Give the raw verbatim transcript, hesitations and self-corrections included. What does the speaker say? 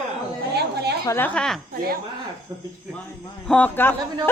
พอแล้วพอแล้ว พอแล้วค่ะ พอแล้ว ห่อกลับ